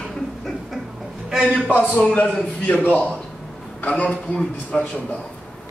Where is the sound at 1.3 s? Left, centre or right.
Centre.